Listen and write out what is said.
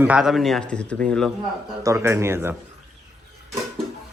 ভাত আমি নিয়ে আসতেছি, তুমি হলো তরকারি নিয়ে যাও।